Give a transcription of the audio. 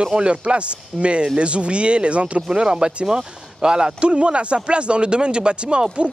Ont leur place, mais les ouvriers, les entrepreneurs en bâtiment, voilà, tout le monde a sa place dans le domaine du bâtiment.